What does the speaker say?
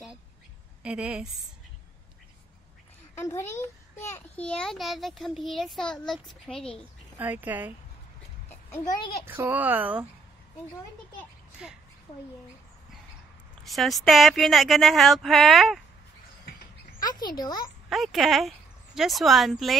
It is. I'm putting it here near the computer so it looks pretty. Okay. I'm going to get Cool. I'm going to get chips for you. So, Steph, you're not gonna help her? I can do it. Okay. Just one, please.